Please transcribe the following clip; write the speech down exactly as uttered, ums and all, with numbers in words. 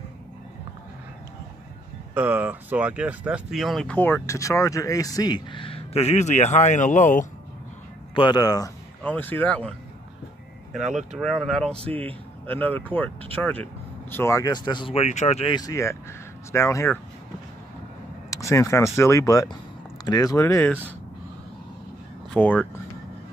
Uh, so I guess that's the only port to charge your A C. There's usually a high and a low, but uh, I only see that one. And I looked around and I don't see another port to charge it. So I guess this is where you charge your A C at. It's down here. Seems kinda silly, but it is what it is. Ford.